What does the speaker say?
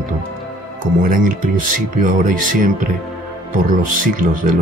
Como era en el principio, ahora y siempre, por los siglos de los